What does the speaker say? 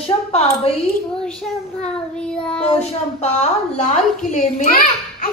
पोशंपा लाल किले में।